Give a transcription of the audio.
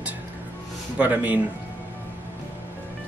But I mean,